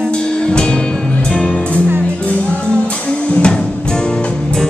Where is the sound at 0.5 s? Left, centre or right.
Centre.